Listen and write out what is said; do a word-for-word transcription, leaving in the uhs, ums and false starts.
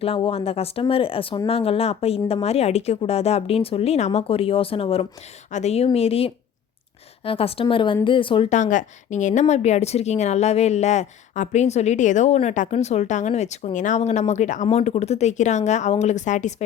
ஓ, அந்த கஸ்டமர் சொன்னாங்கள்ல, அப்போ இந்த மாதிரி அடிக்கக்கூடாது அப்படின்னு சொல்லி நமக்கு ஒரு யோசனை வரும். அதையும் மீறி கஸ்டமர் வந்து சொல்லிட்டாங்க, நீங்கள் என்னம்மா இப்படி அடிச்சிருக்கீங்க, நல்லாவே இல்லை அப்படின்னு சொல்லிட்டு ஏதோ ஒன்று டக்குன்னு சொல்லிட்டாங்கன்னு வச்சுக்கோங்க. ஏன்னா அவங்க நம்மக்கிட்ட அமௌண்ட்டு கொடுத்து தைக்கிறாங்க, அவங்களுக்கு சாட்டிஸ்ஃபை.